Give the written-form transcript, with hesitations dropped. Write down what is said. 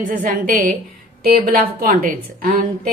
అంటే table of contents అంటే.